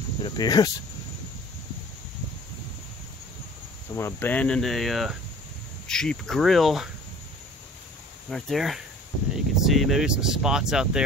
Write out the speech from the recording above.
it appears. Someone abandoned a cheap grill right there. And you can see maybe some spots out there.